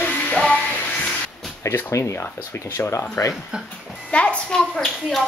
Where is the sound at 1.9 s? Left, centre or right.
Left.